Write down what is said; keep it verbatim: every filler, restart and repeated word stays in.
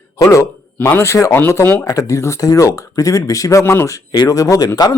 হলো মানুষের অন্যতম একটা দীর্ঘস্থায়ী রোগ। পৃথিবীর বেশিরভাগ মানুষ এই রোগে ভোগেন। কারণ।